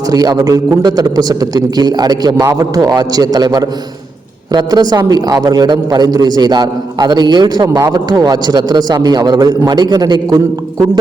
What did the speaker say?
அவர்கள் குண்டர் தடுப்பு சட்டத்தின் கீழ் அடக்கிய மாவட்ட ஆட்சியர் தலைவர் ரத்னசாமி அவர்களிடம் பரிந்துரை செய்தார். அதனை ஏற்ற மாவட்ட ஆட்சியர் ரத்னசாமி அவர்கள் மணிகண்டனை குண்டர்